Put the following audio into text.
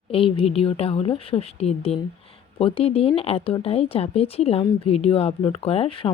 এই ভিডিওটা হলো ষষ্ঠীর দিন। প্রতিদিন এতটাই চাপে ছিলাম, ভিডিও আপলোড করার।